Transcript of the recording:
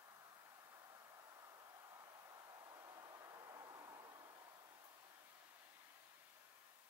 (no speech)